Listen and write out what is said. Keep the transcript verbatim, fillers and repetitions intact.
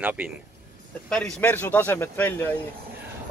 Nabin. Et päris Mersu tasemet välja ei.